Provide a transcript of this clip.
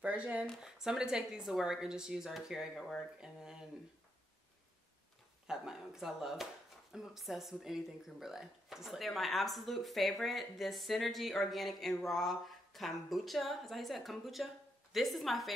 Version. So I'm gonna take these to work and just use our Keurig at work and then have my own because I'm obsessed with anything creme brulee. They're my absolute favorite. This Synergy Organic and Raw Kombucha. Is that how you said it? Kombucha? This is my favorite.